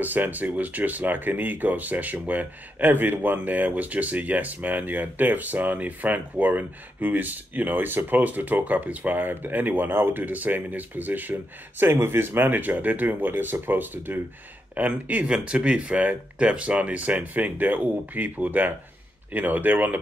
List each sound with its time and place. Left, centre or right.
0.0 s speech: right
11.8 s speech: right
15.2 s speech: centre; by 20.0 s right